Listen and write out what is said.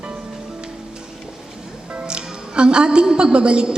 Ang ating pagbabalik.